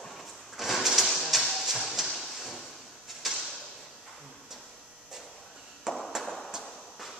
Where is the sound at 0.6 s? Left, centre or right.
Centre.